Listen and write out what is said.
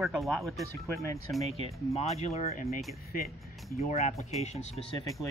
Work a lot with this equipment to make it modular and make it fit your application specifically.